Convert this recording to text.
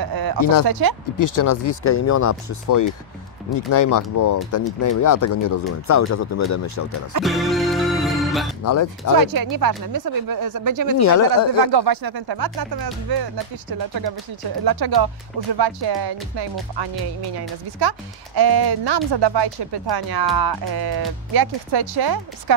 o co chcecie. I piszcie nazwiska i imiona przy swoich nickname'ach, bo te nickname, ja tego nie rozumiem. Cały czas o tym będę myślał teraz. No ale Słuchajcie, nieważne, my sobie będziemy tutaj Nie, ale zaraz dywagować na ten temat, natomiast wy napiszcie, dlaczego myślicie, dlaczego używacie nickname'ów, a nie imienia i nazwiska. Nam zadawajcie pytania, jakie chcecie.